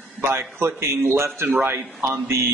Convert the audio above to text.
by clicking left and right on the